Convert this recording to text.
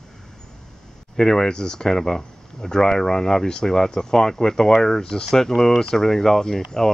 Anyways, this is kind of a dry run. Obviously lots of funk with the wires just sitting loose. Everything's out in the